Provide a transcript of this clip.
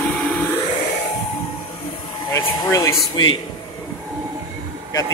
But it's really sweet. Got the